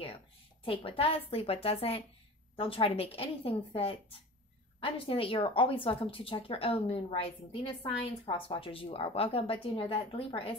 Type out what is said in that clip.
You. Take what does, leave what doesn't. Don't try to make anything fit. Understand that you're always welcome to check your own moon, rising, Venus signs. Crosswatchers, you are welcome, but do know that Libra is